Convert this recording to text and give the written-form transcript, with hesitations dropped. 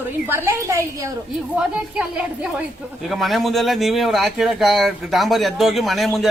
ಇನ್ ಬರ್ಲೇ ಇಲ್ಲ ಇಲ್ಲಿಗೆ ಅವರು. ಈಗ ಹೋದಕ್ಕೆ ಅಲ್ಲಿ ಎಡ್ದೆ ಹೋಯ್ತು. ಈಗ ಮನೆ ಮುಂದೆಲ್ಲ ನೀವೇ ಅವ್ರು ಹಾಕಿರೋ ಡಾಂಬರ್ ಎದ್ದೋಗಿ ಮನೆ ಮುಂದೆ.